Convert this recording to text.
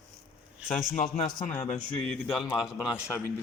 Sen şunun altına yatsana ya, ben şu yeri bir alayım, arabanı aşağı bindir.